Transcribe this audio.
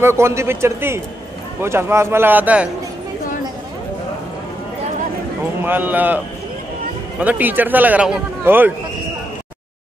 कौन सी पिक्चर थी वो चश्मा वश्मा लगाता है, मतलब टीचर सा लग रहा हूँ।